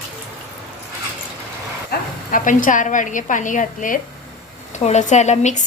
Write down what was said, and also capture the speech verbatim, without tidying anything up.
आपण चार वाडगे पाणी घातलेत. थोडंसं याला मिक्स.